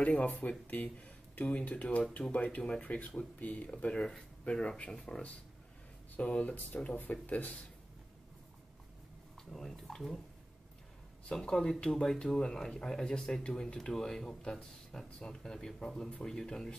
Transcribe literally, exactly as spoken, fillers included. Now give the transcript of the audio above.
Starting off with the two into two or two by two matrix would be a better better option for us. So let's start off with this two into two. Some call it two by two, and I, I, I just say two into two. I hope that's that's not gonna be a problem for you to understand.